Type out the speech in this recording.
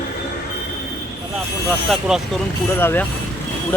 चला, आपण रस्ता क्रॉस करून पुढे जाऊया. पुढं.